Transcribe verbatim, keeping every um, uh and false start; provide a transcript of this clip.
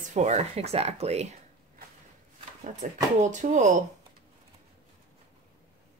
For exactly. That's a cool tool.